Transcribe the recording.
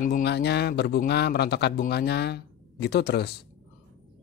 Bunganya, berbunga, merontokkan bunganya, gitu terus.